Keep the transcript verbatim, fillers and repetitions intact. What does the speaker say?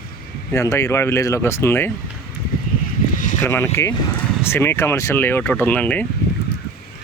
ఇదంతా ఇరువాడ విలేజ్లోకి వస్తుంది. ఇక్కడ మనకి semi commercial layout ఒకటి ఉందండి.